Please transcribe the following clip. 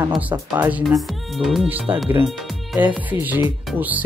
A nossa página do Instagram, FGUC.